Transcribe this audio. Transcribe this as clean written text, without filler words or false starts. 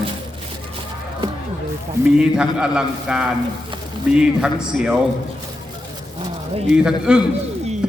มีทั้งอลังการ มีทั้งเสียว มีทั้งอึ้ง